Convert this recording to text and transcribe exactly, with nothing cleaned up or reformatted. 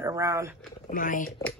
Around my